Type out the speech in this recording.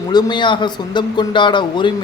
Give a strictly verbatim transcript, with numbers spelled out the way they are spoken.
முழுமையாக சொந்தம் கொண்டாட உரிமை.